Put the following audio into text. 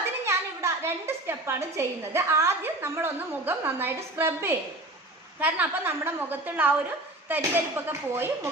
അതിന് ഞാനിവിടെ രണ്ട് സ്റ്റെപ്പാണ് ചെയ്യുന്നത്. ആദ്യം നമ്മളൊന്ന് മുഖം നന്നായിട്ട് സ്ക്രബ് ചെയ്യും. കാരണം അപ്പം നമ്മുടെ മുഖത്തുള്ള ആ ഒരു തരിതരിപ്പൊക്കെ പോയി.